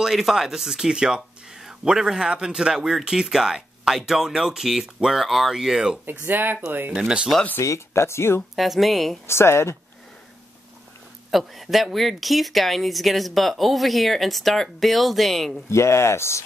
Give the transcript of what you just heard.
85, this is Keith, y'all. Whatever happened to that weird Keith guy? I don't know, Keith. Where are you? Exactly. And then Miss Loveseek, that's you. That's me. Said, oh, that weird Keith guy needs to get his butt over here and start building. Yes.